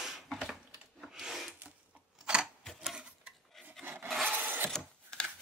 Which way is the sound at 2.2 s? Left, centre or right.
Centre.